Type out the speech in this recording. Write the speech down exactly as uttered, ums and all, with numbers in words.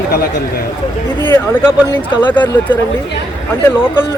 కళాకారులు తయారు? ఇది అనకాపల్లి నుంచి కళాకారులు వచ్చారండి. అంటే లోకల్.